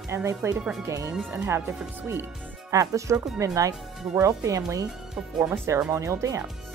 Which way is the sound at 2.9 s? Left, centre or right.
Right.